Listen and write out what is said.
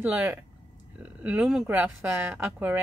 Lumograph aquarelle.